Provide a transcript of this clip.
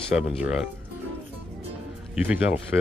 Sevens are at. You think that'll fit?